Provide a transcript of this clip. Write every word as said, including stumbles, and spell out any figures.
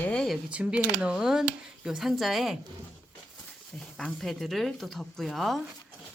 여기 준비해 놓은 요 상자에 네, 망패들을 또 덮고요.